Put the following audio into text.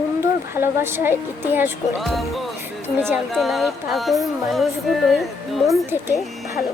সুন্দর ভালোবাসার ইতিহাস গড়ে তুলবে। তুমি জানতে না এই পাগল মানুষগুলোই মন থেকে ভালো।